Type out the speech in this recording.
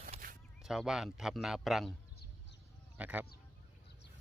ชาวบ้านทำนาปรัง นะครับ